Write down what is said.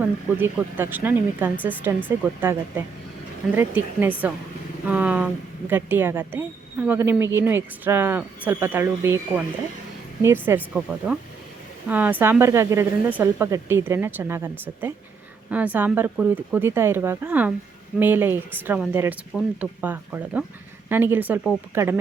ಒಂದು ಕುದಿ ಕುದ್ದ ತಕ್ಷಣ ನಿಮಗೆ ಕನ್ಸಿಸ್ಟೆನ್ಸಿ ಗೊತ್ತಾಗತ್ತೆ, ಅಂದರೆ ತಿಕ್ನೆಸ್ಸು ಗಟ್ಟಿಯಾಗತ್ತೆ. ಆವಾಗ ನಿಮಗಿನ್ನೂ ಎಕ್ಸ್ಟ್ರಾ ಸ್ವಲ್ಪ ತಳು ಬೇಕು ಅಂದರೆ ನೀರು ಸೇರಿಸ್ಕೋಬೋದು. ಸಾಂಬಾರಿಗಾಗಿರೋದ್ರಿಂದ ಸ್ವಲ್ಪ ಗಟ್ಟಿ ಇದ್ರೇ ಚೆನ್ನಾಗಿ ಅನಿಸುತ್ತೆ. ಸಾಂಬಾರು ಕುದೀತಾ ಇರುವಾಗ ಮೇಲೆ ಎಕ್ಸ್ಟ್ರಾ ಒಂದೆರಡು ಸ್ಪೂನ್ ತುಪ್ಪ ಹಾಕ್ಕೊಳ್ಳೋದು. ನನಗಿಲ್ಲಿ ಸ್ವಲ್ಪ ಉಪ್ಪು ಕಡಿಮೆ.